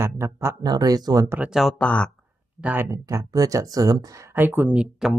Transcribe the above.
กันนะพระนเรศวรพระเจ้าตากได้เหมือนกันเพื่อจะเสริมให้คุณมีกำ